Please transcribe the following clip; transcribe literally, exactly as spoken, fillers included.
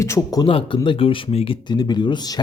Birçok konu hakkında görüşmeye gittiğini biliyoruz.